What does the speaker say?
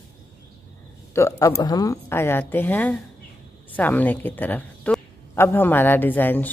तो अब हम आ जाते हैं सामने की तरफ। तो अब हमारा डिज़ाइन।